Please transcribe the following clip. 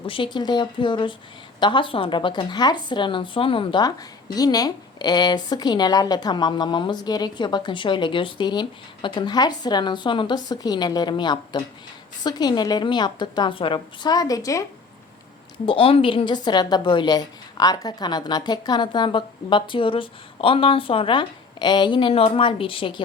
Bu şekilde yapıyoruz. Daha sonra bakın her sıranın sonunda yine sık iğnelerle tamamlamamız gerekiyor. Bakın şöyle göstereyim. Bakın her sıranın sonunda sık iğnelerimi yaptım. Sık iğnelerimi yaptıktan sonra sadece bu 11. sırada böyle arka kanadına, tek kanadına batıyoruz. Ondan sonra yine normal bir şekilde.